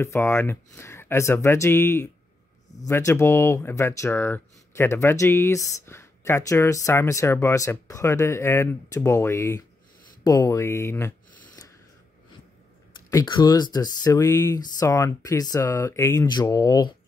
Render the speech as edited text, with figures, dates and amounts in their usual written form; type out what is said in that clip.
Fun as a vegetable adventure. Get the veggies, capture Simon's hairbrush, and put it into bowling. Includes the silly song Pizza Angel.